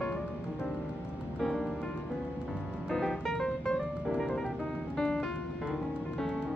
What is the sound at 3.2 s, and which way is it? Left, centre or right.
Music, centre.